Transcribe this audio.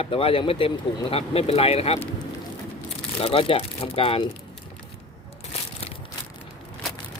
แต่ว่ายังไม่เต็มถุงนะครับ ไม่เป็นไรนะครับ เราก็จะทำการ